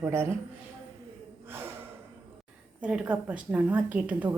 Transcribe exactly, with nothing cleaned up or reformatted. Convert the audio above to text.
Powder ಎರಡು ಕಪ್ಪಷ್ಟು ನಾನು ಅಕ್ಕಿ ಹಿಟ್ಟನ್ನು ತಗೊ.